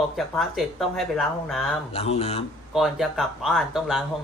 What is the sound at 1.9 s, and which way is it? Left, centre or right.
Speech, centre.